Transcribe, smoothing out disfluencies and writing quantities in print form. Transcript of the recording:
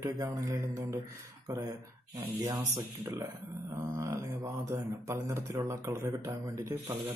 ഒക്കെ ആണെങ്കിലും എന്തുകൊണ്ട് കുറേ ഗ്യാസ് ഒക്കെ ഉണ്ടല്ലേ, അല്ലെങ്കിൽ വാതകങ്ങൾ പല നിറത്തിലുള്ള കളർ കിട്ടാൻ വേണ്ടിയിട്ട് പലതരം.